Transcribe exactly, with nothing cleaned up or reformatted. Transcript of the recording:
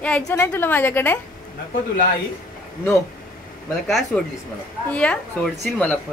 यायचं नाही तुला माझ्याकडे? नको तुला आई. नो, मला काय सोडलीस मला? या. सोडशील मला.